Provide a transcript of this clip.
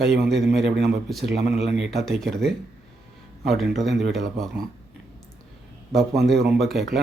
கை வந்து இதுமாரி எப்படி நம்ம பிசுறு இல்லாமல் நல்லா நீட்டாக தைக்கிறது அப்படின்றத இந்த வீடியோவில் பார்க்கலாம். பஃப் வந்து ரொம்ப கேட்கல.